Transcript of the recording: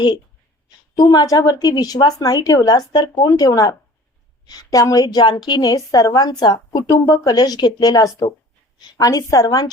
तू माझ्यावरती विश्वास नाही ठेवलास तर कोण ठेवणार? त्यामुळे जानकीने सर्वांचा कुटुंब कलश घेतलेला असतो आणि सर्वांची.